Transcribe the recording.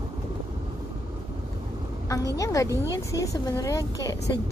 Anginnya nggak dingin sih sebenarnya, kayak sejuk.